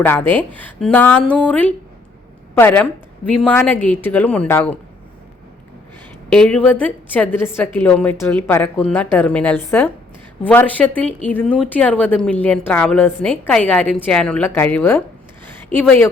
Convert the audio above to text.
കൂടാതെ 400-ൽ പരം വിമാന ഗേറ്റുകളും ഉണ്ടാകും. 70 ചതുരശ്ര കിലോമീറ്ററിൽ പരക്കുന്ന ടെർമിനൽസ്, വർഷത്തിൽ 260 മില്യൺ ട്രാവലേഴ്സിനെ കൈകാര്യം ചെയ്യാനുള്ള കഴിവ്, ഇവയൊക്കെ.